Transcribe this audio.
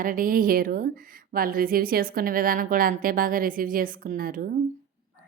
Ready అయ్యారు. వాళ్ళు receive చేసుకునే విధానం కూడా అంతే బాగా రిసీవ్ చేసుకున్నారు.